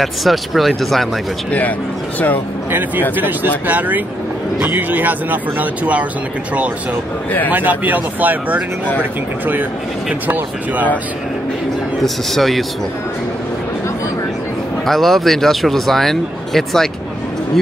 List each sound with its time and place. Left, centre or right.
0.0 s speech: centre
3.2 s speech: right
7.5 s speech: right
10.2 s speech: right
12.0 s speech: centre
14.9 s speech: centre